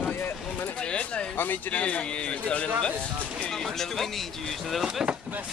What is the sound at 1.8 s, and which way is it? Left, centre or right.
Speech, left.